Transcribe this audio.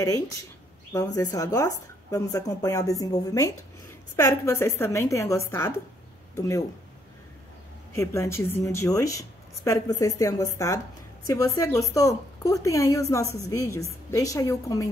Diferente. Vamos ver se ela gosta. Vamos acompanhar o desenvolvimento. Espero que vocês também tenham gostado do meu replantezinho de hoje. Espero que vocês tenham gostado. Se você gostou, curtem aí os nossos vídeos, deixa aí o comentário.